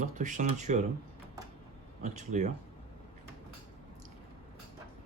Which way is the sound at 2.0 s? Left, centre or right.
Right.